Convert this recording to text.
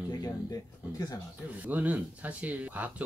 얘기하는데 어떻게 생각하세요? 그거는 사실 과학적.